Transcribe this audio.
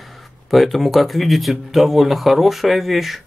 Поэтому, как видите, довольно хорошая вещь.